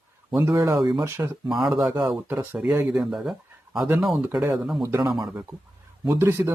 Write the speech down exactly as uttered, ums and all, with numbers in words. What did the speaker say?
ಒಂದು ವೇಳೆ ಆ ವಿಮರ್ಶೆ ಮಾಡಿದಾಗ ಆ ಉತ್ತರ ಸರಿಯಾಗಿದೆ ಅಂದಾಗ ಅದನ್ನ ಒಂದು ಕಡೆ ಅದನ್ನ ಮುದ್ರಣ ಮಾಡಬೇಕು. ಮುದ್ರಿಸಿದ.